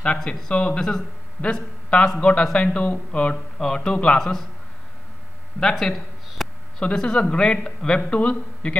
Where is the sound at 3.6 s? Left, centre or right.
Centre.